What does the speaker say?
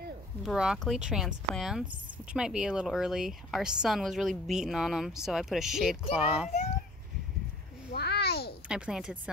Broccoli transplants, which might be a little early. Our sun was really beating on them, so I put a shade cloth. Why? I planted some.